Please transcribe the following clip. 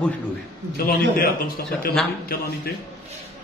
Bouchelouche. Quelle année, Dda Mustafa, quelle année?